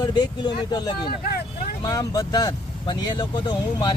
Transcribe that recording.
2 kilometre લગીને તમામ બધા જ. પણ એ લોકો તો હું મારી.